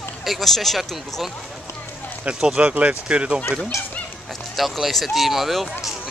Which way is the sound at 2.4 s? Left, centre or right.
Right.